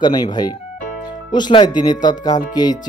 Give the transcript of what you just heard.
नै भए। उसलाई दिने तत्काल केही।